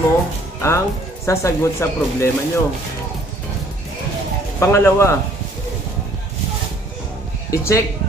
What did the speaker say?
Ang sasagot sa problema nyo. Pangalawa, i-check.